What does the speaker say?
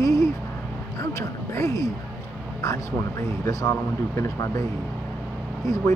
I'm trying to bathe. I just want to bathe. That's all I want to do, finish my bathe. He's waiting.